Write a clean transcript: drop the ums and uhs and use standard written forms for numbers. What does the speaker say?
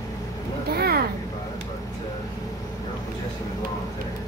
Dad. About it, but your Uncle Jesse was wrong today.